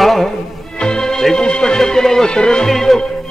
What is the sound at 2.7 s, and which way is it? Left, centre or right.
Music, centre.